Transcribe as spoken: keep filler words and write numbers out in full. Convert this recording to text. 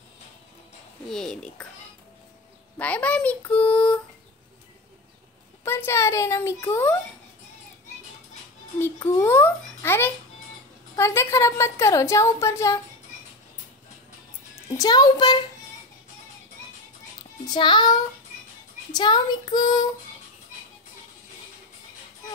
ये देखो, bye bye मिकू, ऊपर जा रहे ना मिकू। मिकू अरे पर्दे खराब मत करो, जाओ ऊपर जाओ, जाओ ऊपर जाओ, जाओ मिकू।